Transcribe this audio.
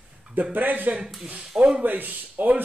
The present is always also.